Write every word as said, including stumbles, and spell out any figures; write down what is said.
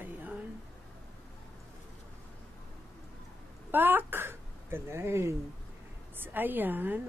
Ayan. Back! Ganun. So, ayan.